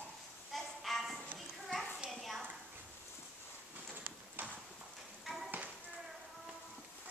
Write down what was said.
That's absolutely correct, Danielle. I looked for.